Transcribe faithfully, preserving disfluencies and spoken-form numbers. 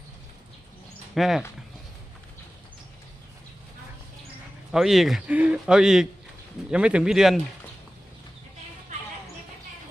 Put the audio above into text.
แม่ เอาอีก เอาอีก ยังไม่ถึงพี่เดือน